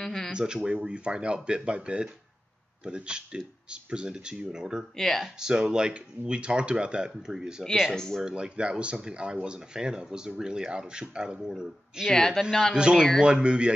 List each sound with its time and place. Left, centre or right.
0.0 s a sound: centre
0.3 s speech: centre
4.9 s speech: centre
5.2 s speech: centre
7.9 s speech: centre
8.2 s speech: centre
12.1 s speech: centre
12.4 s speech: centre
12.7 s speech: centre